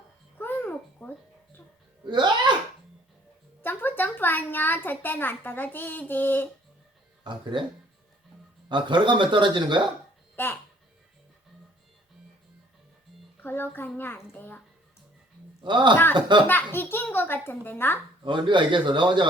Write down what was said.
코인 먹고. 으아! 점프 점프 아니야. 절대로 안 떨어지지. 아, 그래? 아, 걸어가면 떨어지는 거야? 네. 걸어가면 안 돼요. 아, 나 이긴 거 같은데 나? 어, 네가 이겼어. 나 혼자.